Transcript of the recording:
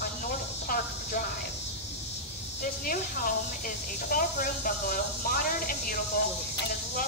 On North Park Drive. This new home is a 12-room bungalow, modern and beautiful, and is